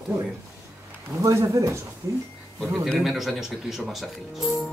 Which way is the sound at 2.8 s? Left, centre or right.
Centre.